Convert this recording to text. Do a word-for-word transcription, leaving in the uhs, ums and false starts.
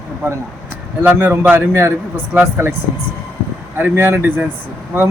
பாருங்கள், எல்லாமே ரொம்ப அருமையாக இருக்குது. First class collections, அருமையான டிசைன்ஸ். முத.